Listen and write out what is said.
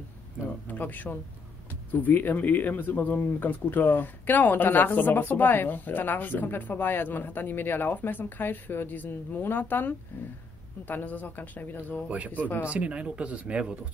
Ja. Glaube ich schon. So WM, EM ist immer so ein ganz guter Genau, und danach ist es aber vorbei. Machen, ne? Ja, danach ist es komplett vorbei. Also man hat dann die mediale Aufmerksamkeit für diesen Monat dann. Und dann ist es auch ganz schnell wieder so. Aber ich habe ein bisschen den Eindruck, dass es mehr wird, auch.